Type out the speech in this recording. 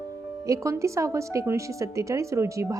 29 August 1947 रोजी.